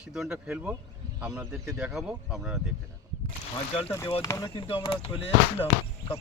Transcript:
সিদনটা ফেলবো, আপনাদেরকে দেখাবো, আপনারা দেখতে থাকুন। ফাঁস জালটা দেওয়ার জন্য কিন্তু আমরা চলে এসেছিলাম। তা।